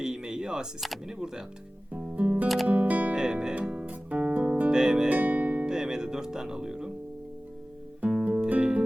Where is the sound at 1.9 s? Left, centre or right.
Right.